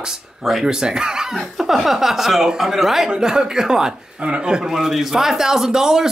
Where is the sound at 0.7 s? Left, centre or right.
Centre.